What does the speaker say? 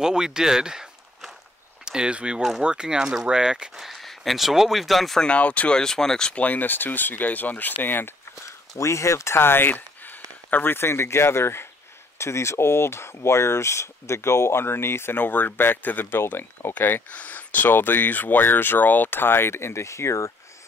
What we did is we were working on the rack, and so what we've done for now too, I just want to explain this too so you guys understand. We have tied everything together to these old wires that go underneath and over back to the building, okay? So these wires are all tied into here.